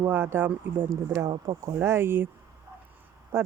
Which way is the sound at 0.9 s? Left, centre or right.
Right.